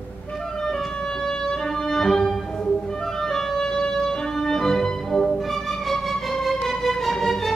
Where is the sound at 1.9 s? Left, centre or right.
Centre.